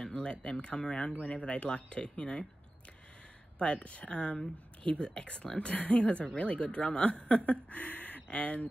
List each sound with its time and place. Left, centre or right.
0.1 s speech: left
3.5 s speech: left